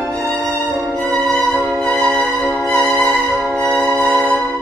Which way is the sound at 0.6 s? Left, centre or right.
Centre.